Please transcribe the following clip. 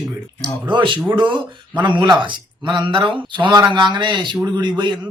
వీడు. ఇప్పుడు శివుడు మన మూలవాసి. మనందరం సోమవారం కాగానే శివుడి గుడికి పోయి.